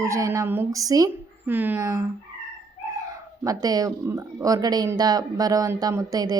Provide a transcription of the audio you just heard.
ಪೂಜೆಯನ್ನು ಮುಗಿಸಿ ಮತ್ತು ಹೊರ್ಗಡೆಯಿಂದ ಬರೋವಂಥ ಮುತ್ತೈದೆ.